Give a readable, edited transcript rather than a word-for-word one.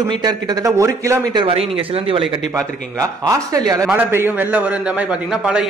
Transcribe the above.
Metre கிட்டத்தட்ட 1 kilometre வரை நீங்க சிலந்தி வலை கட்டி பாத்திருக்கீங்களா? ஆஸ்திரேலியால மழை பெய்யும், வெள்ளம் வரும், இந்த மாதிரி பாத்தீங்கன்னா பல